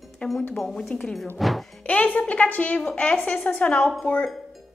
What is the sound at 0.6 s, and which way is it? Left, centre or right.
Speech, centre.